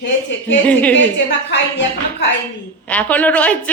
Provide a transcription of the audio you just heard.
খেয়েছে খেয়েছে খেয়েছে, না খাইনি, এখনো খাইনি, এখনো রয়েছে।